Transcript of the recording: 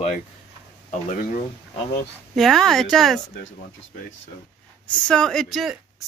Like a living room almost. Yeah, it does. There's a bunch of space. So it just.